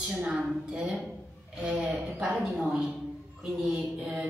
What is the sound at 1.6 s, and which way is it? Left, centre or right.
A woman's voice, centre.